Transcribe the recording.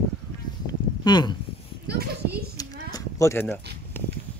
嗯，你都不洗一洗吗？够甜的。